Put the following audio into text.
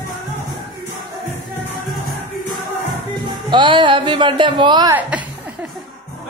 Happy birthday boy.